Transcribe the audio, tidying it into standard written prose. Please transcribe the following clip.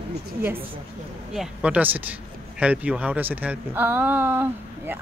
Yes. Yeah. What does it help you? How does it help you? Yeah.